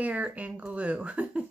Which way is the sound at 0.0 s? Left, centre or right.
Right.